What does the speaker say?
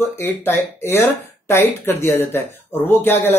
Air tight कर दिया जाता है और वो क्या कहलाता है?